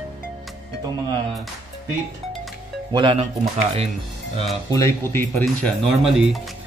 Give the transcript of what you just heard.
Itong mga teeth, wala nang kumakain. Kulay puti pa rin siya. Normally,